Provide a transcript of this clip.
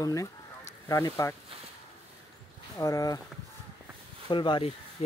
घूमने रानी पार्क और फुलबारी।